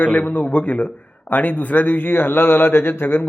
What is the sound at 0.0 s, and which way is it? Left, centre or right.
A man's voice, left.